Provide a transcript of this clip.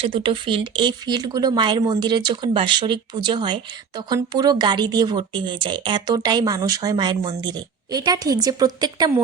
দুটো ফিল্ড, এই ফিল্ডগুলো মায়ের মন্দিরের যখন বাৎসরিক পুজো হয় তখন পুরো গাড়ি দিয়ে ভর্তি হয়ে যায়, এতটাই মানুষ হয় মায়ের মন্দিরে। এটা ঠিক যে প্রত্যেকটা।